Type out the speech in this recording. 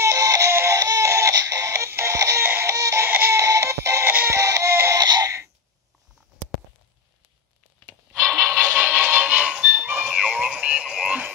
You're a mean one.